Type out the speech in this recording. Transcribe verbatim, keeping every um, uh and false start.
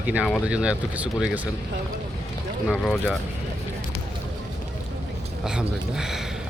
কিনা আমাদের জন্য এত কিছু করে গেছেন, ওনার রোজা। আলহামদুলিল্লাহ।